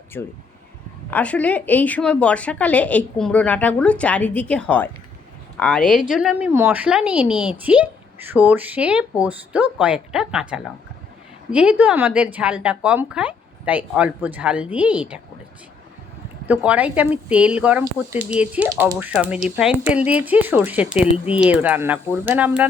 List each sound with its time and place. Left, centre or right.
0.1 s a woman's voice: centre
16.5 s speech: centre